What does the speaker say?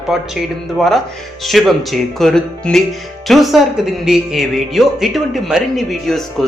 ఏర్పాటు చేయడం ద్వారా శుభం చేకూరుతుంది. చూసారు కదండి ఈ వీడియో. ఇటువంటి మరిన్ని వీడియోస్ కోసం.